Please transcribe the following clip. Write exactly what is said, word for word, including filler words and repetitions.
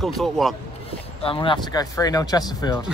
Scunthorpe one. I'm going to have to go three nil Chesterfield.